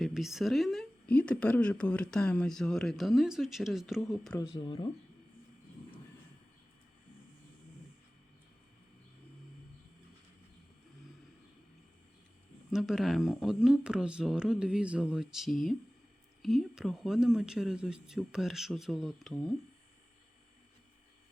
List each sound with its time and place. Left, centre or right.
0.0 s speech: centre
4.5 s speech: centre
12.7 s speech: centre